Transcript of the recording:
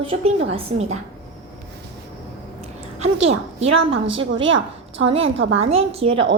쇼핑도 갔습니다. 함께요. 이러한 방식으로요. 저는 더 많은 기회를